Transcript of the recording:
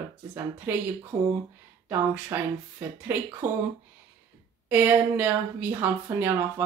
Jie sent trigjjekomen. Dankscheen fa trigjkomen. Un wie haben vondoag noch